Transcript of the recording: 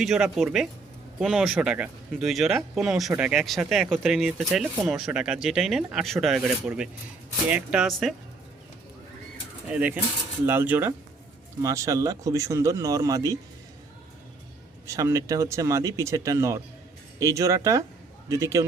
জোড়া পড়বে 1500 টাকা, দুই জোড়া 1500 টাকা। একসাথে একত্রে নিতে চাইলে 1500 টাকা, যেটাই নেন 800 টাকা করে পড়বে। এই একটা আছে, এই দেখেন লাল জোড়া, মাশাআল্লাহ খুবই সুন্দর, নর মাদি। সামনেরটা হচ্ছে মাদি, পিছেরটা নর। এই জোড়াটা যদি কেউ